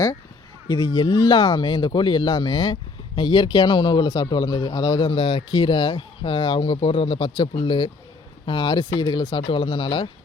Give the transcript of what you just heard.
இது எல்லாமே, இந்த கோழி எல்லாமே இயற்கையான உணவுகளை சாப்பிட்டு வளர்ந்தது. அதாவது அந்த கீரை, அவங்க போடுற அந்த பச்சை புல், அரிசி, இதுகளை சாப்பிட்டு வளர்ந்தனால.